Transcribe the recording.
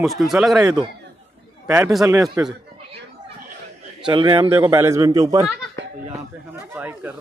मुश्किल सा लग रहा है ये तो, पैर फिसल रहे हैं इस पे से। चल रहे हैं हम देखो बैलेंस बीम के ऊपर। तो यहाँ पे हम ट्राई कर।